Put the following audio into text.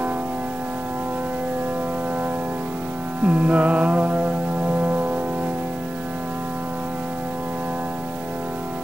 Na.